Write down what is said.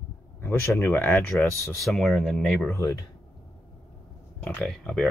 I wish I knew an address of somewhere in the neighborhood. Okay, I'll be right.